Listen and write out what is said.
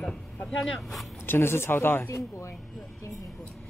好漂亮，真的是超大哎！金果哎，金苹果。